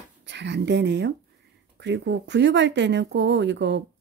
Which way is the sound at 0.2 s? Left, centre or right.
Right.